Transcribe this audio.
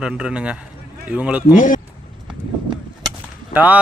2 ரன்னுங்க இவங்களுக்கும்.